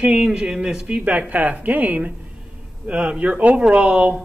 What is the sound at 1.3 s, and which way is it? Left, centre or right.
Speech, right.